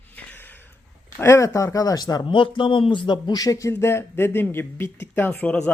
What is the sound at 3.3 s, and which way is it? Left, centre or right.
Speech, left.